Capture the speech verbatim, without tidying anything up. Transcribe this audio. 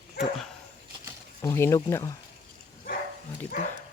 Ito. Oh, hinog na oh. Oh, di ba?